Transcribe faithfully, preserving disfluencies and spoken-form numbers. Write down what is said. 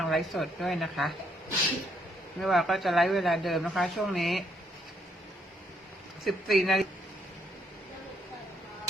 ไลฟ์สดด้วยนะคะ ไม่ว่าก็จะไลฟ์เวลาเดิมนะคะ ช่วงนี้ สิบสี่นาฬิ